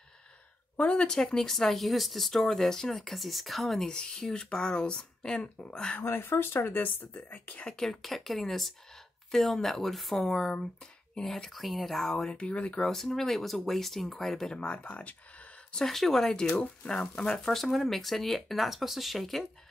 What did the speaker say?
One of the techniques that I use to store this, you know, because these come in these huge bottles. And when I first started this, I kept getting this film that would form. You know, you had to clean it out, and it'd be really gross. And really, it was wasting quite a bit of Mod Podge. So actually what I do, now, first I'm going to mix it. And you're not supposed to shake it.